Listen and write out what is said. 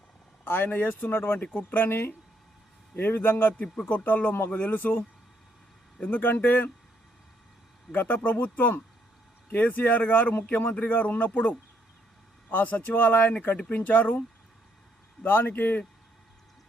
ఆయన చేస్తున్నటువంటి కుట్రని ఏ విధంగా తిప్పికొట్టాలో మాకు తెలుసు. ఎందుకంటే గత ప్రభుత్వం కేసీఆర్ గారు ముఖ్యమంత్రి గారు ఉన్నప్పుడు ఆ సచివాలయాన్ని కట్టించారు. దానికి